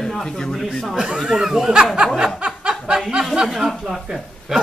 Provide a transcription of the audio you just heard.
I think it would have been By healing out like that.